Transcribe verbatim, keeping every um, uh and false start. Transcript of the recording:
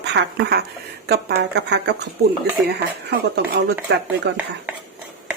ผักนะคะ กับปลากับผักกับข้าวปุ้นจังซี่นะคะเราก็ต้องเอารสจัดไว้ก่อนค่ะ